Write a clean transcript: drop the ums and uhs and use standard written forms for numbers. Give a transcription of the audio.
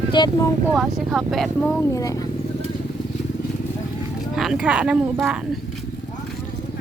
7 โมงกว่าสิเข้า8 โมงนี่แหละ หานค้าในหมู่บ้าน.